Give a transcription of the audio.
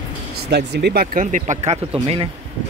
Cidadezinha bem bacana, bem pacata também, né?